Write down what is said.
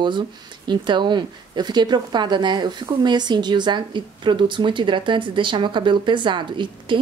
Então, eu fiquei preocupada, né? Eu fico meio assim de usar produtos muito hidratantes e deixar meu cabelo pesado. E quem